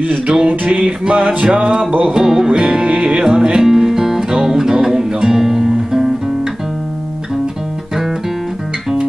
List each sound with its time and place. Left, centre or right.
0.3 s music: right
2.1 s music: centre
3.6 s music: centre